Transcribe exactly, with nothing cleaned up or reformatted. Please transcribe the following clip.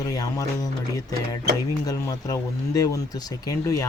ಯಾಮಾರೋದು ನಡೆಯುತ್ತೆ, ಡ್ರೈವಿಂಗಲ್ಲಿ ಮಾತ್ರ ಒಂದೇ ಒಂದು ಸೆಕೆಂಡು.